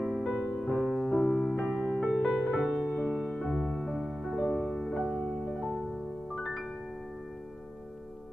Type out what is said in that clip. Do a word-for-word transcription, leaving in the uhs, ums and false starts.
(no speech)